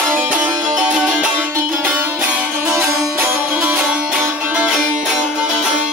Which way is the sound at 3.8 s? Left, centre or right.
Centre.